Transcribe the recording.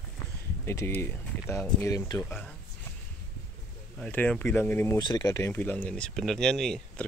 Ini kita ngirim doa. Ada yang bilang ini musyrik, ada yang bilang ini sebenarnya nih.